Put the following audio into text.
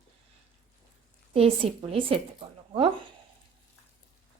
தேசி புளி சேர்த்துக்கொள்ளுங்க.